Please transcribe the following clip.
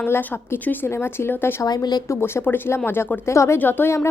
বাংলা সবকিছুই সিনেমা ছিল, তাই সবাই মিলে একটু বসে পড়েছিলাম মজা করতে। তবে যতই আমরা